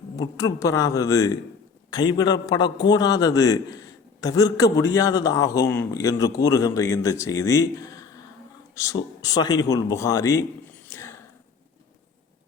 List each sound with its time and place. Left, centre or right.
0.2 s a man's voice: centre
10.8 s whispering: centre